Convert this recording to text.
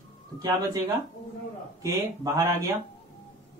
तो क्या बचेगा, के बाहर आ गया।